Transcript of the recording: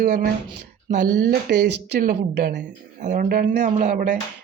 പറഞ്ഞാൽ നല്ല ടേസ്റ്റുള്ള ഫുഡാണ്. അതുകൊണ്ട് തന്നെ നമ്മളവിടെ.